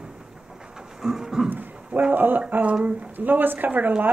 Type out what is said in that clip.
Well, Lois covered a lot.